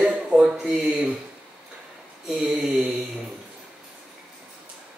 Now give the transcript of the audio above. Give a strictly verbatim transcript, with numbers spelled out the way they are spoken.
Ότι η